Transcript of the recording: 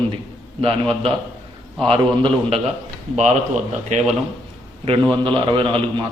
ఉంది. దాని వద్ద 600 ఉండగా భారత్ వద్ద కేవలం 264.